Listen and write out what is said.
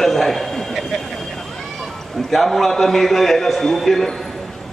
आहे. आणि त्यामुळं आता मी इथं यायला सुरू केलं.